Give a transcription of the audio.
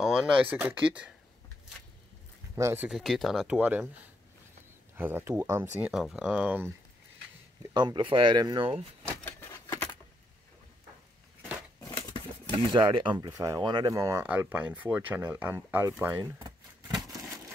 One nice little kit. Nice little kit, and a two of them. Has a 2 amps in of the amplifier them now. These are the amplifier. One of them I want Alpine, 4 channel Alpine.